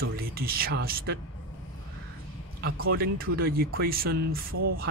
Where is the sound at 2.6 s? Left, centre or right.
Right.